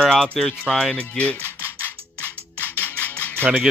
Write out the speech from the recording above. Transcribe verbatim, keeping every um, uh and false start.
Out there trying to get, trying to get.